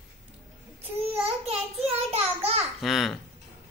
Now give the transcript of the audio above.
सुई और कैंची और धागा।